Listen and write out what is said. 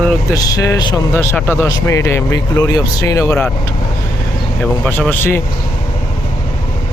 উদ্দেশ্যে সন্ধ্যা 7টা 10 মিনিটে MV glory of Srinagar 8 এবং পাশাপাশি।